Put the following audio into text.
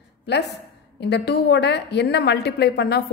Plus இந்த 2வோட என்ன multiply பண்ணால்?